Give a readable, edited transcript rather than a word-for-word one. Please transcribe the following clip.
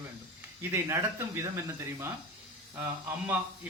வேண்டும். இதை நடத்தும் விதம் என்ன தெரியுமா? அம்மா.